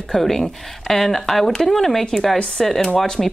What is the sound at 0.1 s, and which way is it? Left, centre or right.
Speech, centre.